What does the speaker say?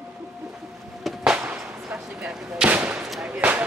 Especially back in those days.